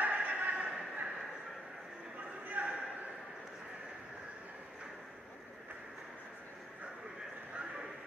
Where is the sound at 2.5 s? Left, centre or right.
Right.